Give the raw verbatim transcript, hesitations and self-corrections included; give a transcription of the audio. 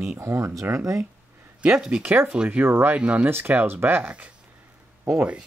Neat horns, aren't they? You have to be careful if you were riding on this cow's back. Boy.